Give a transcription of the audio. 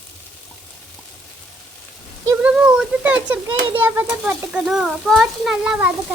இப்போ நம்ம ஊற்றுட்டு வச்சிருக்க இடியாப்பத்தை போட்டுக்கணும். போட்டு நல்லா வதக்கணும்.